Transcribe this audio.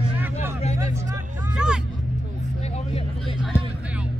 John!